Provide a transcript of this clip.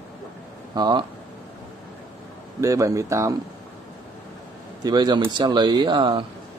Đó, D78. Thì bây giờ mình sẽ lấy.